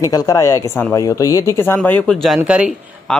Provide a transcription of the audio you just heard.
निकल कर आया है किसान भाइयों। तो ये थी किसान भाइयों कुछ जानकारी। आप।